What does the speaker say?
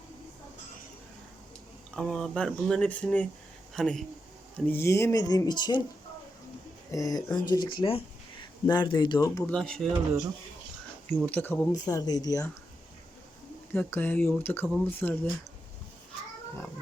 Ama ben bunların hepsini hani yiyemediğim için öncelikle neredeydi o? Buradan şey alıyorum. Yumurta kabımız neredeydi ya? Bir dakika ya, yumurta kabımız nerede? Ya.